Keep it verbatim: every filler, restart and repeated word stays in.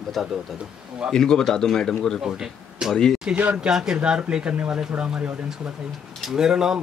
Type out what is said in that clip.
बता दो बता दो इनको बता दो मैडम को रिपोर्ट। और ये कीजिए और क्या किरदार प्ले करने वाले, थोड़ा हमारी ऑडियंस को बताइए। मेरा नाम।